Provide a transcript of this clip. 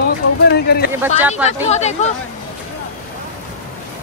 ये बच्चा पार्टी देखो।